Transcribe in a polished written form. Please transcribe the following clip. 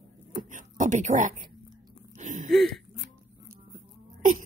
Puppy crack.